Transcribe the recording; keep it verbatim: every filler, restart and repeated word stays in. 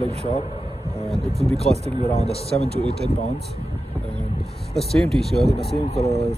Shop, and it will be costing you around the seven to eight, ten pounds. And the same t-shirt in the same color.